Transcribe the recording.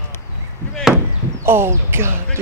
Oh, God.